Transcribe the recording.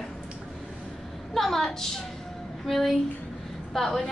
Not much, really, but we're